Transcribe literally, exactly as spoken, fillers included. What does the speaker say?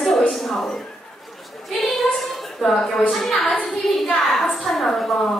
给我一星好了。给你一颗星。对啊，给我一星。那你两个一起批评的。啊，太难了吧？